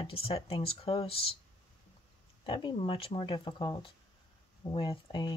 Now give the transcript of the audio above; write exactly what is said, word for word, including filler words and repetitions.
To set things close, that'd be much more difficult with a